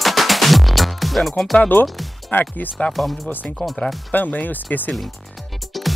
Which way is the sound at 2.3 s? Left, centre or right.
Left.